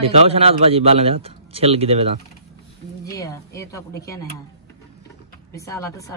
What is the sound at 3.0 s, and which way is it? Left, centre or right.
Speech, centre.